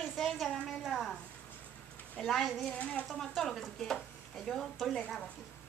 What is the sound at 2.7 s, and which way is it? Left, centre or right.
Speech, left.